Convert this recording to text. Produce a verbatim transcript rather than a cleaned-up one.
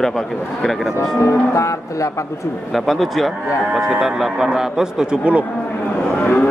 Berapa kira-kira, Bos? Sekitar delapan puluh tujuh. delapan puluh tujuh ya? Ya. Sekitar delapan ratus tujuh puluh.